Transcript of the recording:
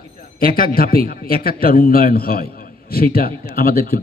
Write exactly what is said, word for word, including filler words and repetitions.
এক এক ধাপে এক একটার উন্নয়ন হয়, সেটা আমাদেরকে।